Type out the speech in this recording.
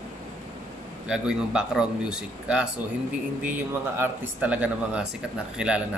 Gagawin mong background music. Kaso hindi yung mga artist talaga na mga sikat na kakilala.